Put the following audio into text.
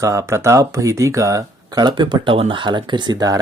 ಪ್ರತಾಪ್ ಇದೀಗ ಕಳಪೆ ಪಟ್ಟವನ್ನು ಅಲಂಕರಿಸಿದ್ದಾರೆ.